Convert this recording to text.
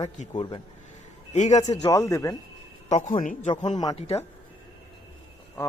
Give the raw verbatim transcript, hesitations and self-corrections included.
কি করবেন? এই গাছে জল দেবেন তখনই যখন মাটিটা।